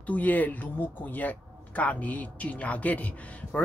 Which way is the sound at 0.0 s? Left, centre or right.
Left.